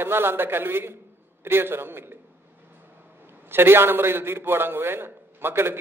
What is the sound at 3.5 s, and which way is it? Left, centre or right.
A man's voice, right.